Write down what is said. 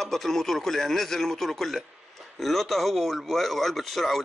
هبط الموتور كله، يعني نزل الموتور كله اللوطه هو وعلبة السرعة.